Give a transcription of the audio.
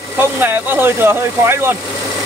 Không hề có hơi thừa hơi khói luôn.